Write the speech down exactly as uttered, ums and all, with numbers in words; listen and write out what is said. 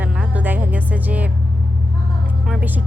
না। তো দেখা গেছে যে আমার বেশি।